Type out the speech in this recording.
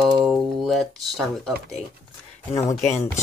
Let's start with update. And then again,